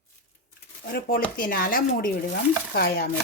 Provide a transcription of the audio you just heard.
ஒரு பொழுத்தினால் மூடி விடுவோம் காயாமல்.